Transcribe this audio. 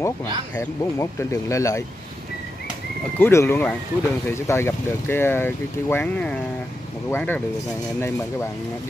Các bạn, hẻm 41 trên đường Lê Lợi. Ở cuối đường luôn các bạn, cuối đường thì chúng ta gặp được cái quán, một cái quán rất là được. Ngày hôm nay mời các bạn.